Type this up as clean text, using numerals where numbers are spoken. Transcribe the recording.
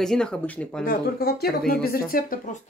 Магазинах обычный панадол. Да, только в аптеках, но без рецепта просто.